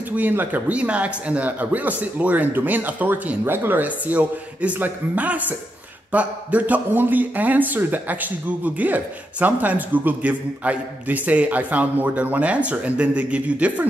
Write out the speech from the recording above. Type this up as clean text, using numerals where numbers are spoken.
Between like a RE/MAX and a real estate lawyer and domain authority and regular SEO is like massive. But they're the only answer that actually Google give. Sometimes Google give, they say, I found more than one answer, and then they give you different